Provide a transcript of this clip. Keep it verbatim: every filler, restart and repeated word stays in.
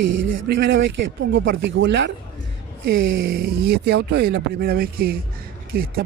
Es la primera vez que expongo particular eh, y este auto es la primera vez que, que está.